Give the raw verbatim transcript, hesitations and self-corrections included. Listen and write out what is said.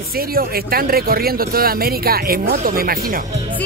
En serio, están recorriendo toda América en moto, me imagino. Sí.